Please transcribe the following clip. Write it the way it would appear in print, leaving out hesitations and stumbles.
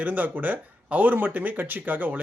இருந்தா கூட அவர் மட்டுமே கட்சிக்காக.